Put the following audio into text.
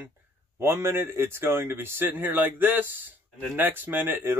One minute it's going to be sitting here like this, and the next minute